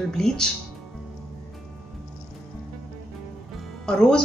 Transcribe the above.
Bleach और रोज।